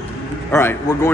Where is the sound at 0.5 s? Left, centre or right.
Centre.